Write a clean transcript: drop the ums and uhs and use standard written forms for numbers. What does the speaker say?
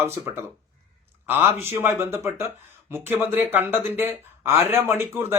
ആവശ്യപ്പെട്ടത്. ആ വിഷയവുമായി ബന്ധപ്പെട്ട് മുഖ്യമന്ത്രിയെ കണ്ടതിന്റെ അരമണിക്കൂർ.